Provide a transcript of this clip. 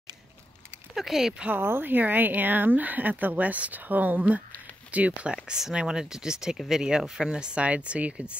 Okay, Paul, here I am at the Westholme duplex, and I wanted to just take a video from this side so you could